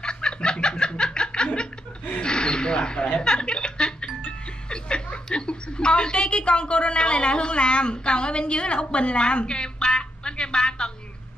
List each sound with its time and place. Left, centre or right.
0.0 s snicker: left
2.2 s a sound: left
3.1 s music: left